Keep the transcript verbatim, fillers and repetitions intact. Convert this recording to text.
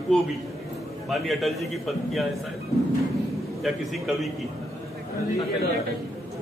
को भी माननीय अटल जी की पंक्तियां हैं शायद, या किसी कवि की।